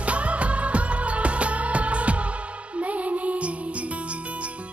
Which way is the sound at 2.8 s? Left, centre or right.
Right.